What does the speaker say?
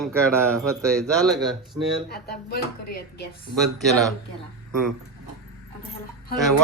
काढा होतंय. झालं का स्नेहल? आता बंद करूयात गॅस. बंद केला. बंद केला. आता ह्याला काय?